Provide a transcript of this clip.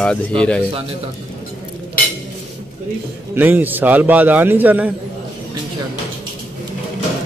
याद ही रहे। तक। नहीं, साल बाद आ नहीं जाना है? इंशाअल्लाह।